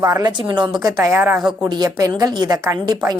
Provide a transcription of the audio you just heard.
வரலட்சுமி நோன்புக்கு தயாராகக்கூடிய பெண்கள் இதை கண்டிப்பா.